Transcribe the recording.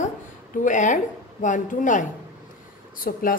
To add 1 to 9. So plus.